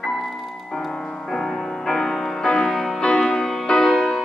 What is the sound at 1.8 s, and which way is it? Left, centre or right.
Music, centre.